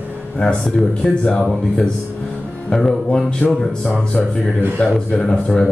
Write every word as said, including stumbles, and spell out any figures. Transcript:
I asked to do a kids album because I wrote one children's song, so I figured that was good enough to write.